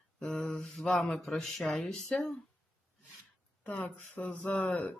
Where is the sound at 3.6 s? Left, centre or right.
Left.